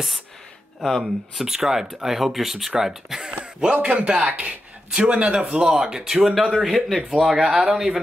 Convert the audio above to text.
Subscribed. I hope you're subscribed. Welcome back to another vlog, to another Hypnic vlog. I don't even